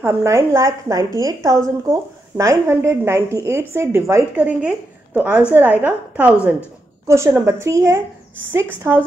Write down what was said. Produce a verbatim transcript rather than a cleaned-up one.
हम nine lakh ninety eight thousand को nine hundred ninety eight से divide करेंगे तो आंसर आएगा thousand. Question number three है, six thousand.